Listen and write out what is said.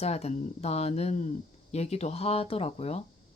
된다는 얘기도 하더라고요.